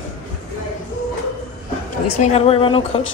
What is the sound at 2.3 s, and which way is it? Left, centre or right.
Speech, centre.